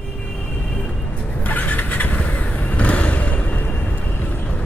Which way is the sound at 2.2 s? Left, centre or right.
Left.